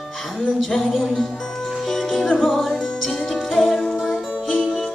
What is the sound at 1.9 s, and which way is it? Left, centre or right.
Music, centre.